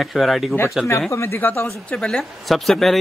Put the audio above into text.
Next variety के ऊपर चलते हैं। आपको मैं दिखाता हूँ सबसे पहले।